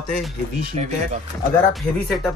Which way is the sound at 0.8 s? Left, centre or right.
Centre.